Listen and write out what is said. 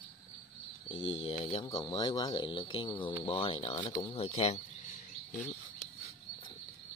Vì giống còn mới quá rồi cái nguồn bo này nọ nó cũng hơi khan hiếm.